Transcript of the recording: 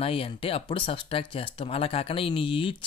అంటే అప్పుడు సబ్స్ట్రాక్ట్ చేస్తాం. అలా కాకుండా ఇన్ ఈచ్.